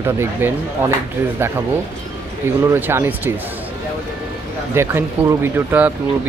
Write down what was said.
দেখবেন, অনেক ড্রেস দেখাবো। এগুলো রয়েছে আনস্টিচ। দেখেন পুরো ভিডিওটা, পুরো।